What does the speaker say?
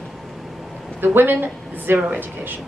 The women, zero education.